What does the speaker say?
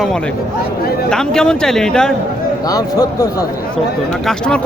আসসালামু আলাইকুম। দাম কেমন চাইলেন এটার? দাম 70। 70 না? কাস্টমার।